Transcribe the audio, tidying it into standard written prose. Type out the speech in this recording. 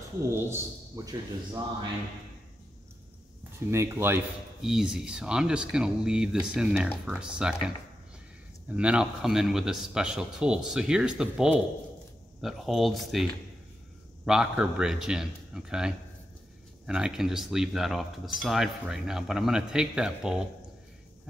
Tools which are designed to make life easy. So I'm just going to leave this in there for a second, and then I'll come in with a special tool. So here's the bolt that holds the rocker bridge in, okay? And I can just leave that off to the side for right now, but I'm going to take that bolt.